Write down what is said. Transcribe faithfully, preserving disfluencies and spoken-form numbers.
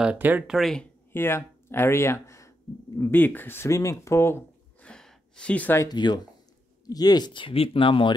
Territory here, area, big swimming pool, seaside view. Есть вид на море.